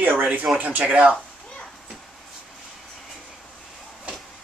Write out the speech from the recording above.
Ready if you want to come check it out. Yeah.